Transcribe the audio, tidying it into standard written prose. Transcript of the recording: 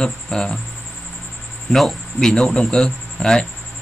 Hợp nổ bị nổ động cơ. Đấy.